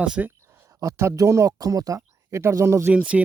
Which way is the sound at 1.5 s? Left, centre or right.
Right.